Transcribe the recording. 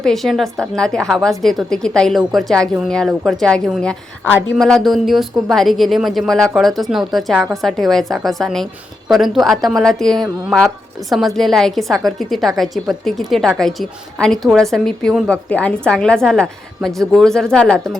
Patient असतात ना, ते आवाज देत होते की ताई, लवकर चहा घेऊन या, लवकर चहा घेऊन या. आधी मला 2 दिवस खूप भारी गेले, म्हणजे मला कळतच नव्हतं चहा कसा ठेवायचा, कसा नाही. परंतु आता मला ते माप समजलेलं आहे की साखर किती टाकायची, पत्ती किती टाकायची आणि थोडंसं मी पिऊन बघते आणि चांगला झाला, म्हणजे गोड जर झाला तर मग.